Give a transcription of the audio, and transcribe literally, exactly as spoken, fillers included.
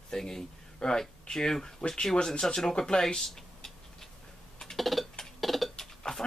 Thingy. Right, Q. Wish Q wasn't in such an awkward place. I find